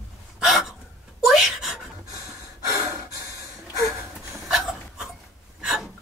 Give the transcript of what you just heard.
Ой.